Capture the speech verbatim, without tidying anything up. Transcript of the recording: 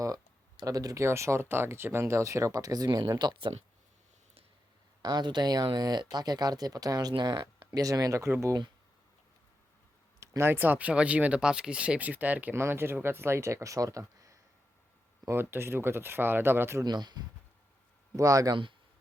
Robię drugiego shorta, gdzie będę otwierał paczkę z wymiennym totsem. A tutaj mamy takie karty potężne. Bierzemy je do klubu. No i co? Przechodzimy do paczki z shapeshifterkiem. Mam nadzieję, że w ogóle to zaliczę jako shorta. Bo dość długo to trwa, ale dobra, trudno. Błagam.